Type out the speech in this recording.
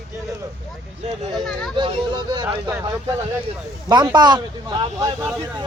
বাম্পা।